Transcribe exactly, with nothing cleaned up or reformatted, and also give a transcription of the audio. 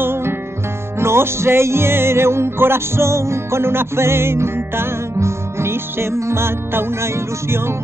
No se hiere un corazón con una afrenta, ni se mata una ilusión.